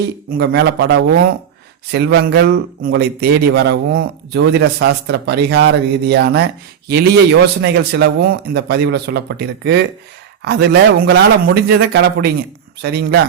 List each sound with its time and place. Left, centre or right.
0.3 s a man's voice: right